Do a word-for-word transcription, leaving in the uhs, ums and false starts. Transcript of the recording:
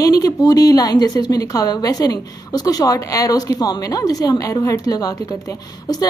ये नहीं कि पूरी लाइन जैसे उसमें लिखा हुआ है वैसे नहीं, उसको शॉर्ट एरोज की फॉर्म में ना, जैसे हम एरो हेड्स लगा के करते हैं उस तरह।